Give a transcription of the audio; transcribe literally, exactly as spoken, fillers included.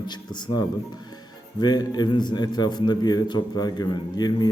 Çıktısını alın ve evinizin etrafında bir yere toprağa gömün. yirmi.